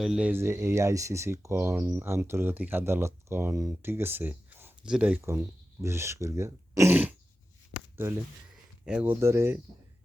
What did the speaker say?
হইলে যে এই আইসিসি কন, আন্তর্জাতিক আদালত কন, ঠিক আছে, যেটাই কন, বিশেষ করে তাহলে এগোদরে।